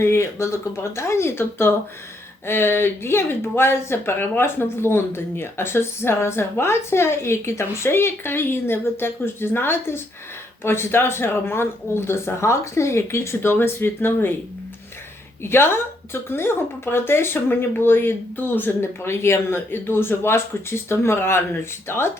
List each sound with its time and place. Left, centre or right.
0.0 s speech: left
15.4 s speech: left